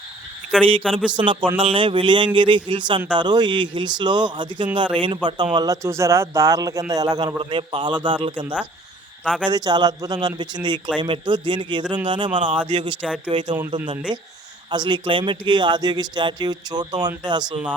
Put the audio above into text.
ఇక్కడ ఈ కనిపిస్తున్న కొండల్ని వెల్లియంగిరి హిల్స్ అంటారు. ఈ హిల్స్లో అధికంగా రెయిన్ పడటం వల్ల చూసారా దారుల కింద ఎలా కనపడుతుంది, పాలదారుల కింద. నాకైతే చాలా అద్భుతంగా అనిపించింది ఈ క్లైమేట్. దీనికి ఎదురుగానే మన ఆదియోగి స్టాట్యూ అయితే ఉంటుందండి. అసలు ఈ క్లైమేట్కి ఆదియోగి స్టాట్యూ చూడటం అంటే అసలు.